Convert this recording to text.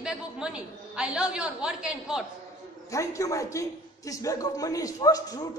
Bag of money. I love your work and thoughts. Thank you, my king. This bag of money is first fruit.